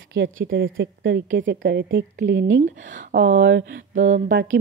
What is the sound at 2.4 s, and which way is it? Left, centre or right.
Speech, right.